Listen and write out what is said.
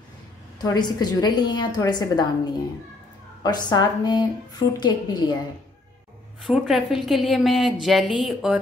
थोड़ी सी खजूरें ली हैं और थोड़े से बादाम लिए हैं और साथ में फ्रूट केक भी लिया है। फ्रूट ट्राइफल के लिए मैं जेली और